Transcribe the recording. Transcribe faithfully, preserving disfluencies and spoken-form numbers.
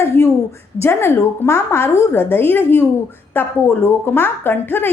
રહ્યું, જનલોકમાં મારું હૃદય રહ્યું, તપોલોકમાં કંઠ.